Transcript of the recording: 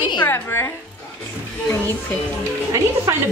Forever. I need to find a